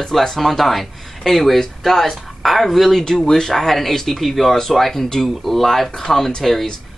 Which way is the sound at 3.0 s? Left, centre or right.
Centre.